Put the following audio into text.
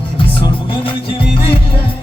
Bir sor bu gönül kimi dinler?